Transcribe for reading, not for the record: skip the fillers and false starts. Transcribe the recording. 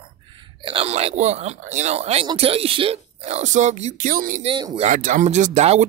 And I'm like, well, I ain't gonna tell you shit. You know, so if you kill me, then I'm gonna just die with